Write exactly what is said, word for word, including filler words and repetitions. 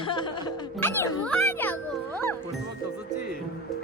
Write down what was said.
아니, 뭐하냐고! 볼 수밖에 없었지?